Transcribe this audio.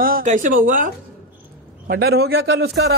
कैसे बउआ? मर्डर हो गया कल उसका।